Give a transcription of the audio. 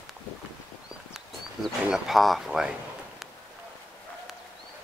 In a pathway.